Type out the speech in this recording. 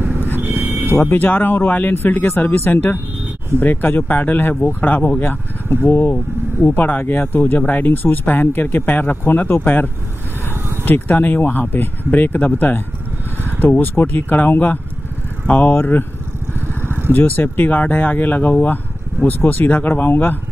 तो अभी जा रहा हूँ रॉयल एनफील्ड के service centre. Break का जो पैडल है वो ख़राब हो गया, वो ऊपर आ गया, तो जब राइडिंग शूज़ पहन करके पैर रखो ना तो पैर टिकता नहीं वहाँ पे, ब्रेक दबता है, तो उसको ठीक कराऊंगा। और जो सेफ्टी गार्ड है आगे लगा हुआ उसको सीधा करवाऊंगा।